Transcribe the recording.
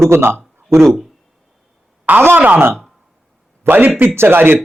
കൊടുക്കുന്ന ഒരു അവാർഡാണ് വലിപ്പിച്ച.